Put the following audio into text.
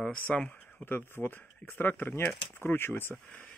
Сам вот этот вот экстрактор не вкручивается.